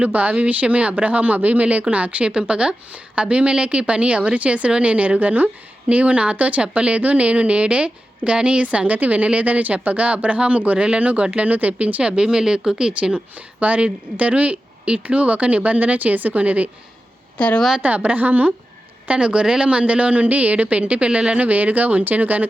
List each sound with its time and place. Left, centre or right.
0.0 s speech: right
12.1 s speech: centre; by 16.6 s right
17.3 s a woman's voice: left
17.8 s a woman's voice: right
19.0 s speech: right
21.3 s speech: right